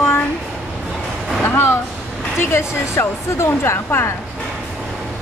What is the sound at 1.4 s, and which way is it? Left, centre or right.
A woman's voice, left.